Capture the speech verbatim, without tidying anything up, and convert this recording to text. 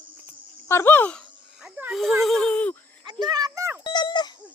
পারবো?